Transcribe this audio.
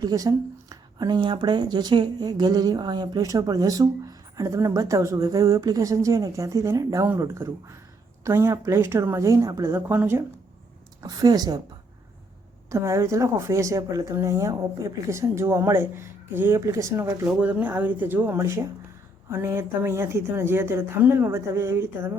Application. અને અહીંયા આપણે જે છે એ ગેલેરી, અહીંયા પ્લે સ્ટોર પર જઈશું અને તમને બતાવશું કે કયું એપ્લિકેશન છે અને ક્યાંથી તેને ડાઉનલોડ કરવું. તો અહીંયા પ્લે સ્ટોરમાં જઈને આપણે લખવાનું છે ફેસ એપ. તમે આવી રીતે લખો ફેસ એપ, એટલે તમને અહીંયા એપ્લિકેશન જોવા મળે કે જે એપ્લિકેશનનો કંઈક લોગો તમને આવી રીતે જોવા મળશે. અને તમે અહીંયાથી તમને જે અત્યારે થંબનેલમાં બતાવીએ એવી રીતે તમે.